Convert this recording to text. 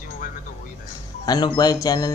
अनूप भाई चैनल।